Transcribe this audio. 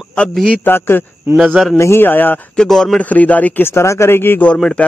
अभी तक नजर नहीं आया कि गवर्नमेंट खरीदारी किस तरह करेगी, गवर्नमेंट।